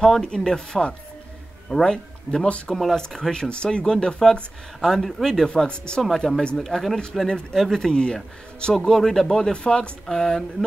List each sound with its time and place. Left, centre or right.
0.5 s speech: centre
2.4 s speech: left
2.7 s speech: centre
5.5 s speech: centre
6.6 s speech: centre
7.2 s speech: centre
7.5 s speech: centre
7.8 s speech: centre